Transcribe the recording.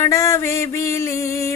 वेबिली।